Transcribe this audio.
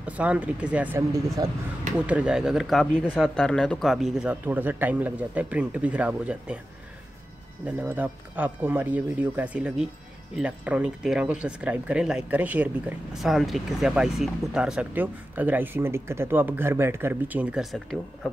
आसान तरीके से SMD के साथ उतर जाएगा। अगर काबिये के साथ उतारना है तो काबिये के साथ थोड़ा सा टाइम लग जाता है, प्रिंट भी ख़राब हो जाते हैं। धन्यवाद। आपको हमारी ये वीडियो कैसी लगी? इलेक्ट्रॉनिक 13 को सब्सक्राइब करें, लाइक करें, शेयर भी करें। आसान तरीके से आप आईसी उतार सकते हो। अगर आईसी में दिक्कत है तो आप घर बैठकर भी चेंज कर सकते हो।